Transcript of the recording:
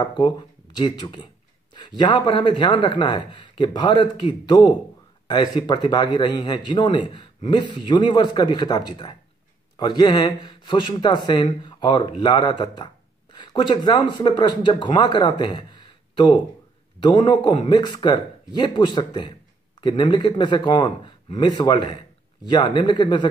को जीत चुकी हैं। यहां पर हमें ध्यान रखना है कि भारत की दो ऐसी प्रतिभागी रही हैं जिन्होंने मिस यूनिवर्स का भी खिताब जीता है, और ये हैं सुष्मिता सेन और लारा दत्ता। कुछ एग्जाम्स में प्रश्न जब घुमा कर आते हैं तो दोनों को मिक्स कर ये पूछ सकते हैं कि निम्नलिखित में से कौन मिस वर्ल्ड है या निम्नलिखित में से।